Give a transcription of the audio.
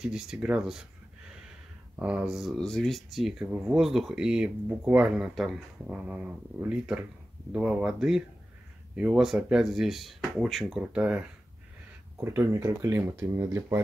50 градусов завести как бы воздух и буквально там литр-два воды, и у вас опять здесь очень крутой микроклимат именно для.